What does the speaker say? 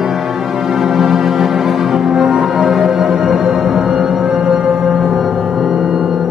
(no speech)